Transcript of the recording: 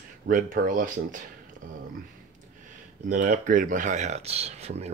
Red pearlescent. And then I upgraded my hi-hats from the